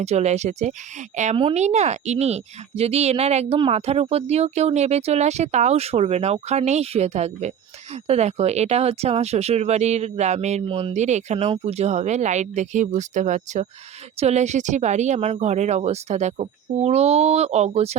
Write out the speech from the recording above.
চলে এসেছে। এমনই না ইনি, যদি এনার একদম মাথার উপর দিয়েও কেউ নেমে চলে আসে তাও সরবে না, ওখানেই শুয়ে থাকবে। তো দেখো এটা হচ্ছে আমার শ্বশুরবাড়ির গ্রামের মন্দির, এখানেও পুজো হবে, লাইট দেখেই বুঝতে পারছো। চলে এসেছি বাড়ি। আমার ঘরের অবস্থা দেখো পুরো অগোছালো।